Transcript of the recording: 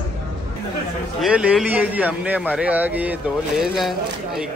ये ले लिए जी हमने, हमारे आगे ये दो लेज हैं, एक।